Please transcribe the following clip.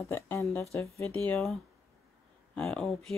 At the end of the video, I hope you